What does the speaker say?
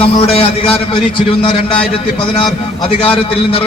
നമ്മളുടെ അധികാരം ഭരിച്ചിരുന്ന 2016 അധികാരത്തിൽ നിന്ന്.